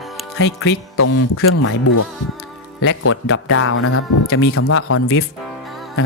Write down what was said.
ให้คลิกตรงเครื่องหมายบวก และกด drop down นะครับ จะมีคำว่า ONVIF.